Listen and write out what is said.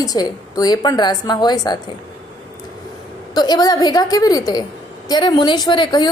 છે, તો એ પણ રાસમાં હોય સાથે. તો એ બધા ભેગા કેવી રીતે? ત્યારે મુનીશ્વરે કહ્યું.